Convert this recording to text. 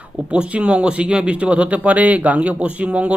ও পশ্চিমবঙ্গ, সিকিমে বৃষ্টিপাত হতে পারে। গাঙ্গেয় পশ্চিমবঙ্গ।